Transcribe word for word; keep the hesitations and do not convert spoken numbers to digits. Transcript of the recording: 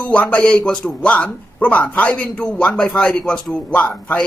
One by a equals to one. প্রমাণ five into one by five equals to one. Five.